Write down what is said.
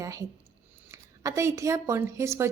आहेत. आता इथे आपण हे स्वच्छ.